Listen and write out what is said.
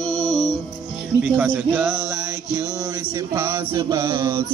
Because a girl like you is impossible.